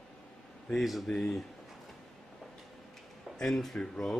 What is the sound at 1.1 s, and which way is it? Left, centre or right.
Speech, centre.